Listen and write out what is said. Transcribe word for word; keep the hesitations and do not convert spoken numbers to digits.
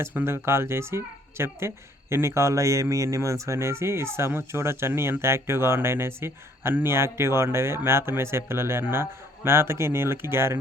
ముందుగా కాల్ చేసి చెప్తే ఎన్ని కావాలో, ఏమి, ఎన్ని మంత్స్ అనేసి ఇస్తాము. చూడొచ్చు అన్నీ ఎంత యాక్టివ్గా ఉన్నాయి అనేసి. అన్నీ యాక్టివ్గా ఉండేవి. మేత మేసే పిల్లలే అన్న. మేతకి నీళ్ళకి గ్యారంటీ.